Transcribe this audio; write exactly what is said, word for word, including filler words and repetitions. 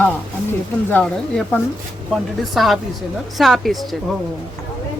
हा, आणि हे पण जाड आहे. हे पण क्वांटिटी सहा पीस येणार. सहा पीसचे. हो हो.